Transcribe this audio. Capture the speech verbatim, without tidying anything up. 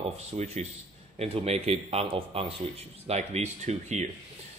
Off switches and to make it on off on switches, like these two here.